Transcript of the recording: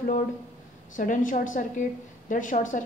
Load, sudden short circuit, that short circuit.